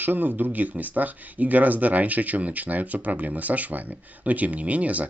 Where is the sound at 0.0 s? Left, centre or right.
Right.